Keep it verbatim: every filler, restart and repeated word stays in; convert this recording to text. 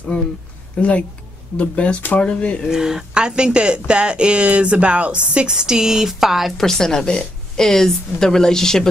Um, is like the best part of it? Or? I think that that is about sixty-five percent of it is the relationship.